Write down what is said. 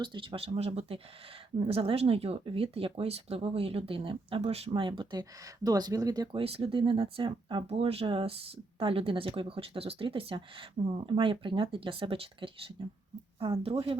Зустріч ваша може бути залежною від якоїсь впливової людини, або ж має бути дозвіл від якоїсь людини на це, або ж та людина, з якою ви хочете зустрітися, має прийняти для себе чітке рішення. А другий